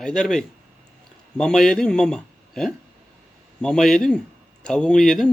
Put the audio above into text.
Haydar Bey, mama yedin mi mama? He? Mama yedin mi? Tavuğunu yedin mi?